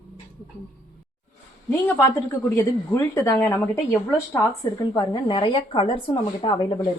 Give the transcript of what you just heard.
நீங்க பார்த்துட்டு இருக்கக்கூடியது குல்ட் தாங்க. நம்ம கிட்ட எவ்வளவு ஸ்டாக்ஸ் இருக்குன்னு பாருங்க. நிறைய கலர்ஸும் நம்ம கிட்ட அவைலபிள்.